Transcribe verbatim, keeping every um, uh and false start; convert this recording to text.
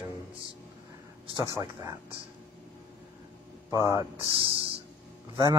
Stuff like that. But then